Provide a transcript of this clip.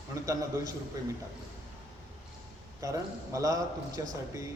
म्हणून त्यांना 200 रुपये मी टाकले, कारण मला तुमच्यासाठी.